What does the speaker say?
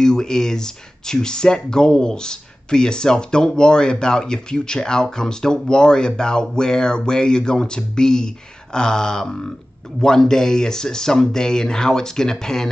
Is to set goals for yourself. Don't worry about your future outcomes. Don't worry about where you're going to be one day, someday, and how it's going to pan.